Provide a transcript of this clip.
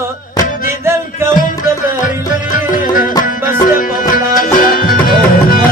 دیدن کوم د لرې لرې، بس دی په خلاصه.